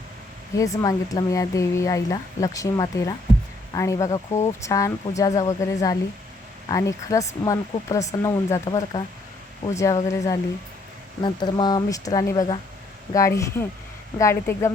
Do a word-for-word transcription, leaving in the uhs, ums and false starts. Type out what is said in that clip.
हेच मागितलं मी या देवी आईला, लक्ष्मी मातेला. आणि बघा, खूप छान पूजा जा वगैरे झाली आणि खरंच मन खूप प्रसन्न होऊन जातं बरं का. पूजा वगैरे झाली. नंतर मग मिस्टरांनी बघा गाडी गाडीत एकदम.